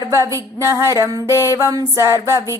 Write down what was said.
सर्वविघ्नहरं देवं सर्व।